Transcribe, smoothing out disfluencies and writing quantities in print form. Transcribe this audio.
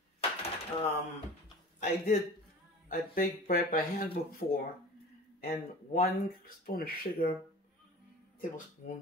I baked bread by hand before, and 1 spoon of sugar, tablespoon.